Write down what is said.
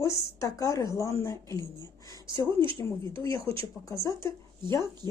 Ось така регланна лінія. В сьогоднішньому відео я хочу показати, як я